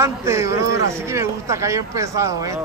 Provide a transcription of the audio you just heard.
Brother, así que me gusta que haya empezado esto.